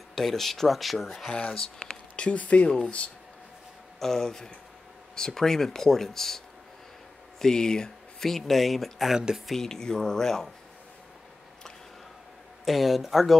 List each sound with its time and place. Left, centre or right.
0.1 s speech: centre
1.3 s speech: left
4.0 s speech: centre
9.1 s speech: centre
9.5 s speech: centre
12.6 s speech: centre